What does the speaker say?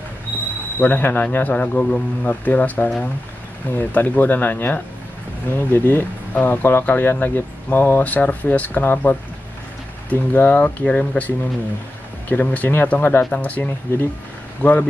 Gue nanya-nanya soalnya gue belum ngerti lah sekarang. Nih tadi gue udah nanya. Nih jadi kalau kalian lagi mau servis knalpot tinggal kirim ke sini nih. Kirim ke sini atau enggak datang ke sini. Jadi gue lebih